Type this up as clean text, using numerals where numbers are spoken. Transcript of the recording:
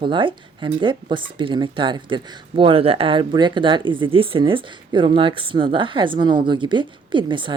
Kolay hem de basit bir yemek tarifidir. Bu arada eğer buraya kadar izlediyseniz yorumlar kısmına da her zaman olduğu gibi bir mesaj.